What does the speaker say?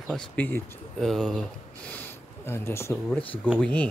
First visit, and so let's go in.